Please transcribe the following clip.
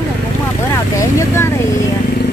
Thì cũng bữa nào trễ nhất á thì.